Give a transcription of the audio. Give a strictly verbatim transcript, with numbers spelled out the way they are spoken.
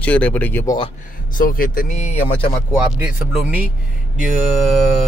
Daripada gearbox lah. So kereta ni yang macam aku update sebelum ni, dia.